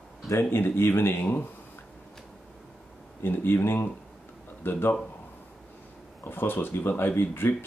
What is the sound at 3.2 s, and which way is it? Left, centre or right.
Speech, left.